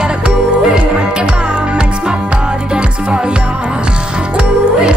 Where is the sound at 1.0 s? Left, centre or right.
Right.